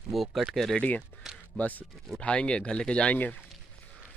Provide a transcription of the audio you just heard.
वो कट के रेडी है, बस उठाएंगे घर लेके जाएंगे।